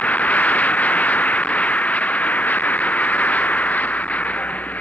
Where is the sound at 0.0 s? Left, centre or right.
Left.